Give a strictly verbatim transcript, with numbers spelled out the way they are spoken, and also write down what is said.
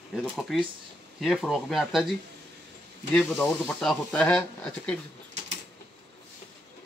ये देखो पीस, ये फ्रॉक में आता है जी, ये विदाउट दुपट्टा होता है। अच्छा।